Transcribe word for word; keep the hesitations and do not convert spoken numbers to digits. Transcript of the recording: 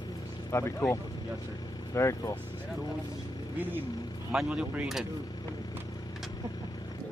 That'd be cool. Yes, sir. Very cool. So it's really manually operated.